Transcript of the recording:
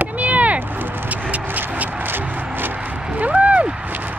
Come here. Come on.